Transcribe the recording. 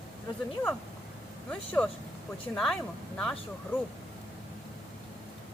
Зрозуміло? Ну що ж, починаємо нашу гру.